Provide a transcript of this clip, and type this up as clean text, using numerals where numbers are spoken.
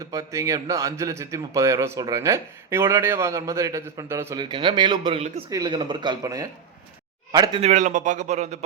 பார்த்தீங்க அப்படின்னா 5,30,000 ரூபா சொல்கிறாங்க. நீங்கள் உடனடியாக வாங்குற மாதிரி ரேட் அட்ஜஸ்ட் பண்ணி தர சொல்லியிருக்காங்க. மேலும் விவரங்களுக்கு ஸ்க்ரீனில் நம்பருக்கு கால் பண்ணுங்க. அடுத்து இந்த வீடியோ நம்ம பார்க்க போகிறது வந்து.